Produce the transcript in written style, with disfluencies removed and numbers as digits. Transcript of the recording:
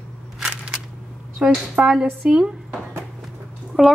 Só espalha assim. Coloca.